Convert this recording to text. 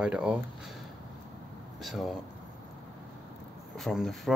At all. So from the front.